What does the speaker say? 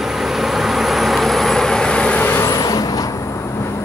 (no speech)